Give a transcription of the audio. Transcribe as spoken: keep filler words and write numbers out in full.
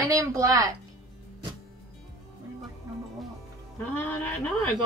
Men in Black. Men in Black number what? I don't know.